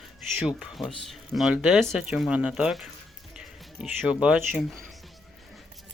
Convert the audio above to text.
Щуп ось 0,10 у мене, так? І що бачимо?